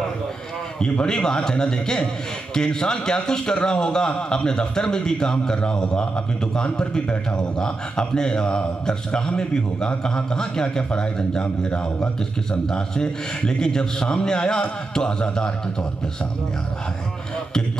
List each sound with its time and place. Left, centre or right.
0.7 s a man's voice: left